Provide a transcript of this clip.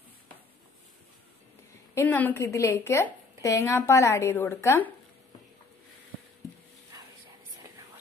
ഇനി നമുക്കിതിലേക്ക് തേങ്ങാപ്പാൽ ആഡ് ചെയ്ത് കൊടുക്കാം.